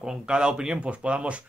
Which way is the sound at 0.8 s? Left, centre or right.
Right.